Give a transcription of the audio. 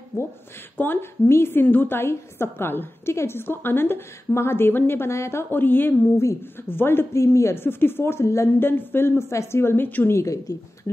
वो कौन? मी सिंधुताई सपकाल, ठीक है, जिसको आनंद महादेवन ने बनाया था। और ये movie world premiere 54th London film festival में चुनी गई थी।